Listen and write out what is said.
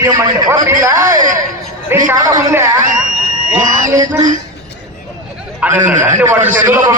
అంటే, "ఓ పిల్ల, నీ కాడ ఉందా?" అని అన్నాడు. అంటే వాడు సెల్లులో.